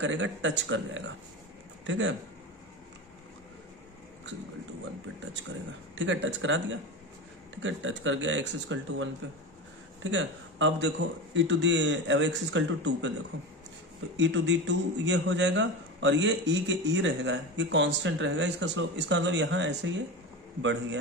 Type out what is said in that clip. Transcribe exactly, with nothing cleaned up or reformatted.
करेगा, टच कर जाएगा, ठीक है, x equal to one पे टच करेगा, ठीक है, टच करा दिया, ठीक है, टच कर गया x equal to one पे, ठीक है। अब देखो e to the अब x equal to to पे देखो तो ई to the to ये हो जाएगा और ये ई के ई रहेगा, ये कांस्टेंट रहेगा इसका स्लोप, इसका मतलब यहाँ ऐसे ये बढ़ गया।